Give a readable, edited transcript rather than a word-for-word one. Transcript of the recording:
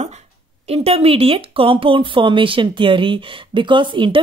Intermediate compound formation theory, because